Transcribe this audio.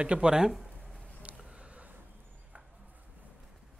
வைக்க போகிறேன்.